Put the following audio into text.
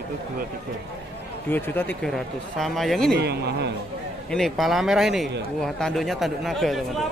Itu 23. 2.300.000. Sama yang ini? Yang mahal. Ini pala merah ini. Iya. Wah, tanduknya tanduk naga, teman-teman.